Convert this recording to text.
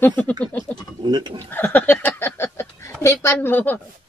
Ulit. Tipan mo.